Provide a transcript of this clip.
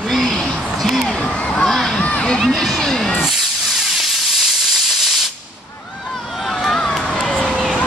3, 2, 1, ignition!